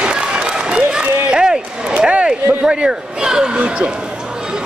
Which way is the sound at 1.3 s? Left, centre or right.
Centre.